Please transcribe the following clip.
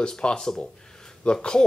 As possible. The core.